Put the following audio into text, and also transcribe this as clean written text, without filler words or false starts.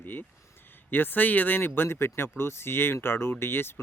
SI ఏదైనా ఇబ్బంది పెట్టినప్పుడు సిఐ ఉంటాడు, డిఎస్పి.